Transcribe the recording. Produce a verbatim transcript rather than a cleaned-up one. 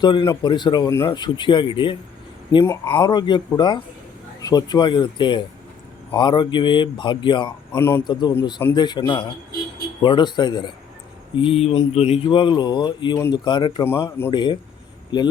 ಸುತ್ತಲಿನ ಪರಿಸರವನ್ನು ಶುಚಿಯಾಗಿಡಿ, ನಿಮ್ಮ ಆರೋಗ್ಯ ಕೂಡ ಸ್ವಚ್ಛವಾಗಿರುತ್ತೆ. ಆರೋಗ್ಯವೇ ಭಾಗ್ಯ ಅನ್ನುವಂಥದ್ದು ಒಂದು ಸಂದೇಶನ ಹೊರಡಿಸ್ತಾ ಇದ್ದಾರೆ. ಈ ಒಂದು ನಿಜವಾಗಲೂ ಈ ಒಂದು ಕಾರ್ಯಕ್ರಮ ನೋಡಿ.